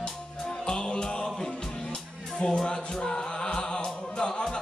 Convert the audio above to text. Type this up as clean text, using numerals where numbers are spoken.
All of me before I drown. No, I'm not.